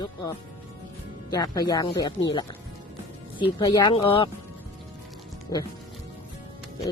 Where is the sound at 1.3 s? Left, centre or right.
Centre.